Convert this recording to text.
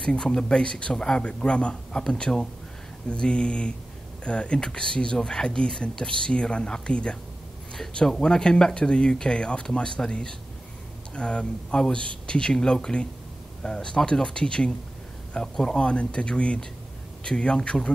From the basics of Arabic grammar up until the intricacies of hadith and tafsir and aqeedah. So when I came back to the UK after my studies, I was teaching locally, started off teaching Quran and Tajweed to young children.